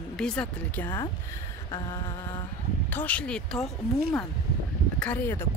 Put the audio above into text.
Bezatilgan. Toshli tog' umuman Koreyada.